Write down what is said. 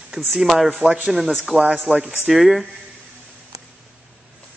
You can see my reflection in this glass-like exterior.